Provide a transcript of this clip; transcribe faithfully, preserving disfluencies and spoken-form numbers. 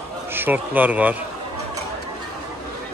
Şortlar var.